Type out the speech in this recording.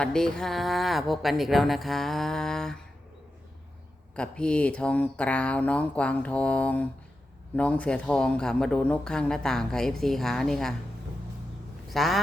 วัสดีค่ะ พบกันอีกแล้วนะคะ กับพี่ทองกราวน้องกวางทอง น้องเสือทองค่ะ มาดูนกข้างหน้าต่างค่ะ FC ค่ะนี่ค่ะ